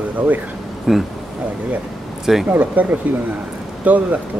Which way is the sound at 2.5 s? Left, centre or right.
Right.